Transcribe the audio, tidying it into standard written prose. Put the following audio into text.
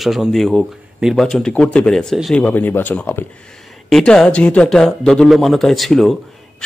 প্রশাসন দিয়ে হোক নির্বাচনটি করতে পেরেছে, সেইভাবে নির্বাচন হবে। এটা যেহেতু একটা দোদুল্যমানতায় ছিল।